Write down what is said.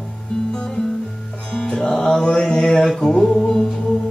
Травы не.